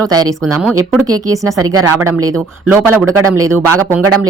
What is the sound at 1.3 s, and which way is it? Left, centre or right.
Speech, centre.